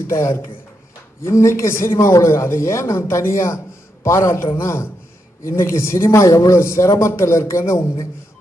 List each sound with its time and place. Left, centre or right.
0.1 s a man's voice: left